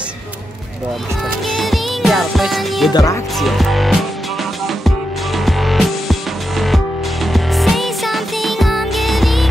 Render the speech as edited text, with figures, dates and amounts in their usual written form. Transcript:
Buvo biškį. Geras, tai. Ir dar akcija.